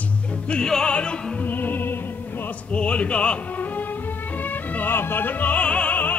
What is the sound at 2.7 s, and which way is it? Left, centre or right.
Music, left.